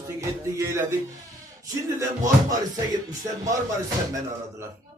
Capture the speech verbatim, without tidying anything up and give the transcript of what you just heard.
Ettik, eyledik. Şimdi de Marmaris'e gitmişler. Marmaris'ten beni aradılar.